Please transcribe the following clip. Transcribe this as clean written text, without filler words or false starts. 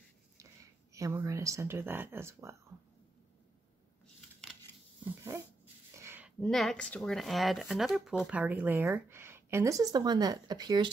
And we're going to center that as well. Okay. Next, we're going to add another pool party layer. And this is the one that appears